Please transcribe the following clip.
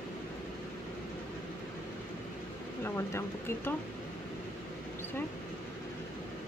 La volteo un poquito. ¿Sí?